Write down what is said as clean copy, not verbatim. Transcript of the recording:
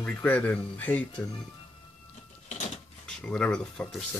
Regret and hate and whatever the fuck they're saying.